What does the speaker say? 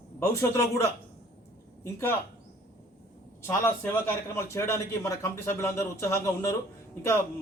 భవిష్యత్తులో కూడా ఇంకా చాలా సేవా కార్యక్రమాలు చేయడానికి మన కమిటీ సభ్యులందరూ ఉత్సాహంగా ఉన్నారు. ఇంకా.